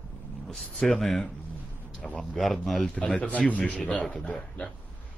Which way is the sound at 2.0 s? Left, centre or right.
Centre.